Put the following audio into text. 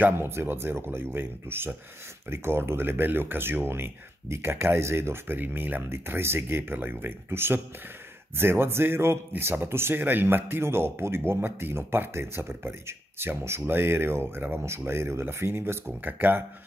0-0 con la Juventus, ricordo delle belle occasioni di Kakà e Seedorf per il Milan, di Trezeguet per la Juventus. 0-0 il sabato sera, il mattino dopo, di buon mattino, partenza per Parigi. Siamo sull'aereo, eravamo sull'aereo della Fininvest con Kakà,